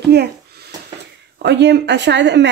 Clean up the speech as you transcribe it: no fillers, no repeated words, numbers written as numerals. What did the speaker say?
की है और ये शायद।